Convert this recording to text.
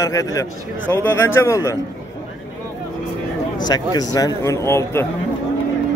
Narx aytilyapti. Savdo qancha bo'ldi? 8dan 16.